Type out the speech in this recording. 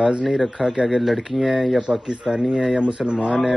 नहीं रखा कि आगे लड़कियां हैं या पाकिस्तानी हैं या मुसलमान हैं।